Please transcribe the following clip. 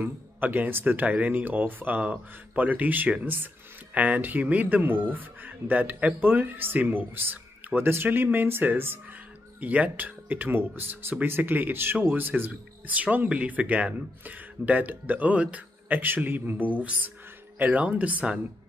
Against the tyranny of politicians, and he made the move that Eppur si moves. What this really means is, yet it moves. So basically it shows his strong belief again that the earth actually moves around the sun.